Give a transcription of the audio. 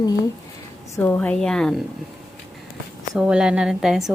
So, ayan. So, wala na rin tayong.